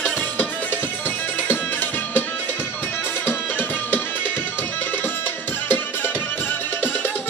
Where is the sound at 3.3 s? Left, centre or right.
Left.